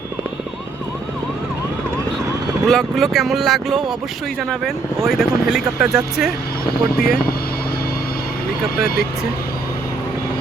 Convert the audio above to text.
ব্লগগুলো কেমন লাগলো অবশ্যই জানাবেন। ওই দেখুন হেলিকপ্টার যাচ্ছে উপর দিয়ে, হেলিকপ্টার দেখছে।